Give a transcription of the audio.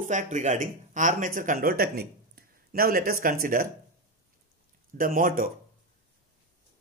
Fact regarding armature control technique. Now let us consider the motor.